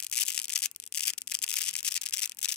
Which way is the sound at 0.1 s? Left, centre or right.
Centre.